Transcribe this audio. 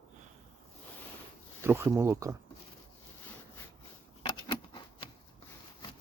Трохи молока.